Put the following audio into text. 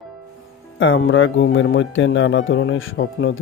আমরা ঘুমের মধ্যে নানা ধরনের স্বপ্ন।